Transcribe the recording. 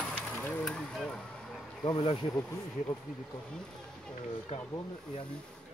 Non, mais là j'ai repris des Cosmiques, Carbone et Ami.